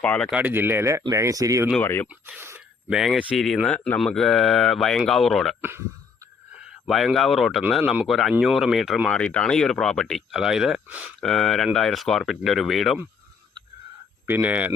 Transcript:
പാലക്കാട് ജില്ലയിലെ വേങ്ങശ്ശേരി എന്ന് പറയും. വേങ്ങശ്ശേരിയിൽ നിന്ന് നമുക്ക് വയങ്കാവ് റോഡിൽ നിന്ന് നമുക്കൊരു 500 മീറ്റർ മാറിയിട്ടാണ് ഈ ഒരു പ്രോപ്പർട്ടി. അതായത് 2000 സ്ക്വയർ ഫീറ്റിന്റെ ഒരു വീടും പിന്നെ